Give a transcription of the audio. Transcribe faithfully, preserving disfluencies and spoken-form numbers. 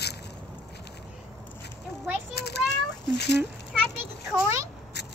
The wishing well? Mm-hmm. Can I pick a coin?